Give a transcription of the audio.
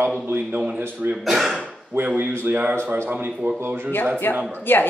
Probably known history of where we usually are as far as how many foreclosures, that's the number. Yeah.